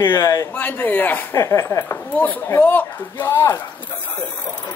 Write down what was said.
นื่อย ไม่เหนื่อยอ่ะ โอ้สุดยอด สุดยอด。